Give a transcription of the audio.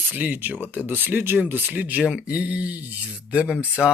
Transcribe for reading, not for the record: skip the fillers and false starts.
Досліджувати. Досліджуємо, досліджуємо і дивимося.